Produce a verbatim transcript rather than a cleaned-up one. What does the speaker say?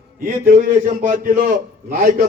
ఈ తెలుగుదేశం పార్టీలో నాయకత్వం.